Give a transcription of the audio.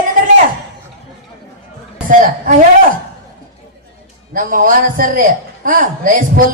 ನಿಂದ್ರಲಿ. Sir. ಹಾ, ಹೇಳು. ನಮ್ಮ ಅವ್ವನ ಸರ್ ರೀ. Rice full.